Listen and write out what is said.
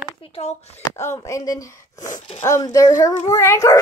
Feet tall. And then they're herbivore and carnivore.